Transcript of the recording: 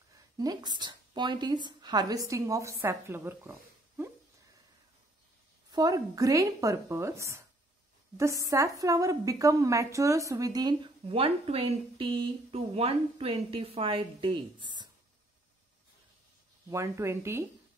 Next point is harvesting of safflower crop. For grain purpose, the safflower become mature within 120 to 125 days. 120.